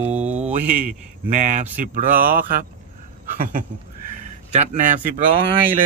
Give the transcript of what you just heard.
แหนบ10 ล้อครับ จัดแหนบ10 ล้อให้เลย